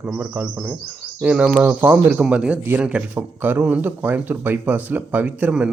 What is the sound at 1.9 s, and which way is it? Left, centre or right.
Speech, centre.